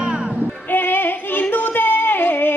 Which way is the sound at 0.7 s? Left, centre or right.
Left.